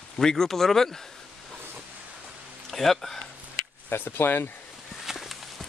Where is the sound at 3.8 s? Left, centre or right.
Left.